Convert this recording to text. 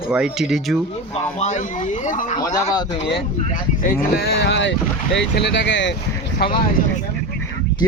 YT Riju. মজা পাও তুমি, এ? এই ছেলে, এই ছেলেটাকে সবাই। কি?